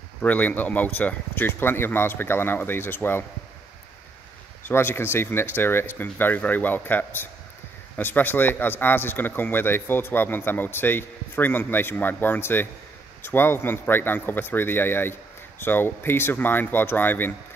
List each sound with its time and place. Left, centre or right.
0.2 s speech: centre
4.6 s speech: left